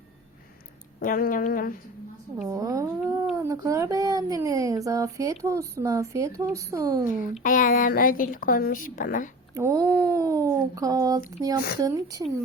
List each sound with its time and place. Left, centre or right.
0.9 s a woman's voice: left
2.5 s speech: centre
7.4 s a woman's voice: left
9.6 s a sound: centre
11.3 s speech: centre